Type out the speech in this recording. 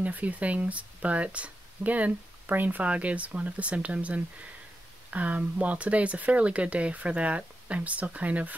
A few things, but again, brain fog is one of the symptoms, and while today's a fairly good day for that, I'm still kind of